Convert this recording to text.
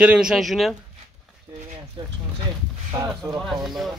Kerak nishon shuni ham. Sherigini ham ushlab chiqingchi. So'rab qolganlar.